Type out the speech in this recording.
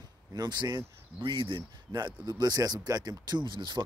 You know what I'm saying? Breathing. Not, let's have some goddamn tubes in this fucking.